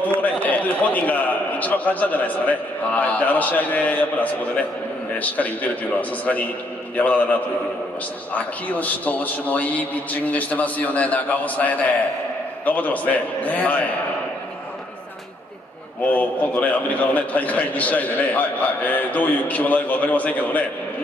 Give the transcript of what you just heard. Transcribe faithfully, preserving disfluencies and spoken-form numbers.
をね、本当に本人が一番感じたんじゃないですかね。はい、であの試合でやっぱりあそこでね、えー、しっかり打てるというのはさすがに山田だなというふうに思いました。秋吉投手もいいピッチングしてますよね、中抑えで。頑張ってますね。ね、はい。もう今度ね、アメリカのね、大会に試合でね、はいはい、えー、どういう気温になるか分かりませんけどね。